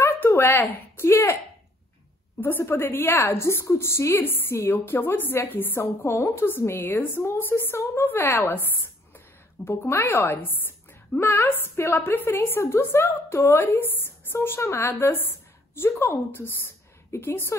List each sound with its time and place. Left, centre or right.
0.0 s speech: left
2.4 s a woman's voice: left